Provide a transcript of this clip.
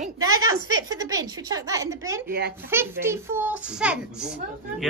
No, that's fit for the bin. Should we chuck that in the bin? Yeah. 54 cents.